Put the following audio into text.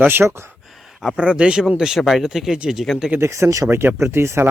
দর্শক, আপনারা দেশ এবং দেশের বাইরে থেকে যে যেখান থেকে দেখছেন সবাইকে প্রতি সালাম।